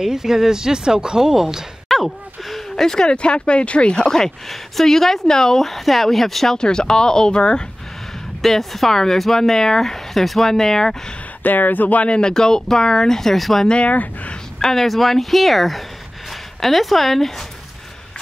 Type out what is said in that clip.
Because it's just so cold. Oh, I just got attacked by a tree. Okay, so you guys know that we have shelters all over this farm. There's one there, there's one there, there's one in the goat barn, there's one there, and there's one here. And this one